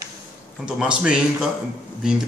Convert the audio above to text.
Anto mas meinta, 20.